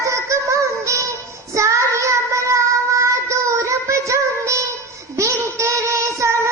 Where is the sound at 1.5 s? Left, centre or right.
Right.